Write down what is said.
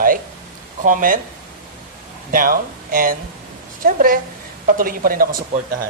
Like, comment down, and syempre, patuloy niyo pa rin ako suportahan.